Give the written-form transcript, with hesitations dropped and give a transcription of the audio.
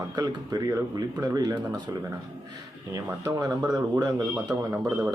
மக்களுக்கு பெரிய அளவுக்கு விழிப்புணர்வே இல்லைன்னு தான் நான் சொல்லுவேன். நீங்கள் மற்றவங்கள நம்புறதை விட, ஊடகங்கள் மற்றவங்கள நம்புறதை விட.